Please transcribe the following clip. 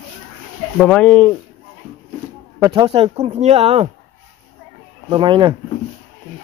Bơ mai ni, pă thau sai khum khinh yơ ao. Bơ mai nè.